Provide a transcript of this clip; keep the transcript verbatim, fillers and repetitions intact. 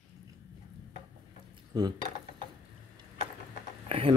Ừ.